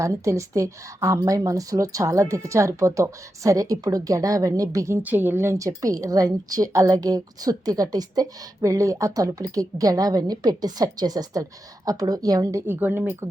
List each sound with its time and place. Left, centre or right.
0.0 s speech: right
5.0 s speech: right
5.5 s a woman's voice: right
12.6 s speech: right